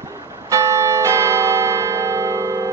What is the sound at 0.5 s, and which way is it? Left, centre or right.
Change ringing, right.